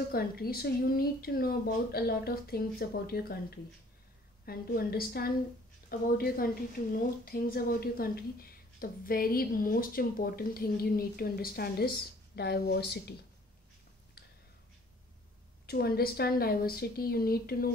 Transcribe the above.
Country, so you need to know about a lot of things about your country. And to understand about your country, to know things about your country, the very most important thing you need to understand is diversity. To understand diversity, you need to know